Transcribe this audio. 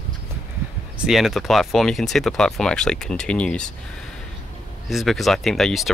It's the end of the platform. You can see the platform actually continues. This is because I think they used to